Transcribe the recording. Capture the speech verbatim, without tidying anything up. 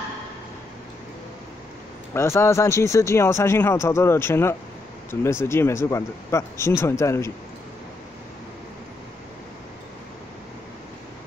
而三二三七次经由三星号操作的全额，准备实际美术馆子，不，新村站路线。